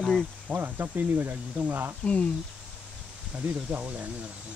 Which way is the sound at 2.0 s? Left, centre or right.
Left.